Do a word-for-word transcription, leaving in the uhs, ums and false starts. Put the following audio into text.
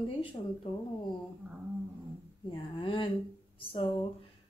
Foundation to. Ah. Yan. So,